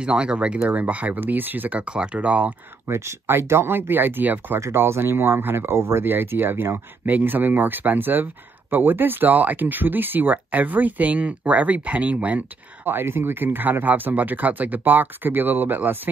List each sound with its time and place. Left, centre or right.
0.0 s speech: centre
2.9 s speech: right
4.6 s speech: right